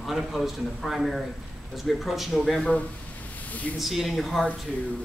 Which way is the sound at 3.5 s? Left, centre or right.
Left.